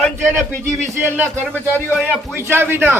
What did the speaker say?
છે ને પીજીવીસીએલ ના કર્મચારીઓ અહીંયા પૂછ્યા વિના.